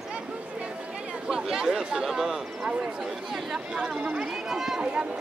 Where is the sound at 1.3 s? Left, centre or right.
Centre.